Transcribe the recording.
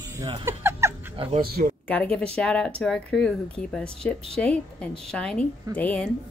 Yeah. Gotta give a shout out to our crew who keep us ship shape and shiny day in,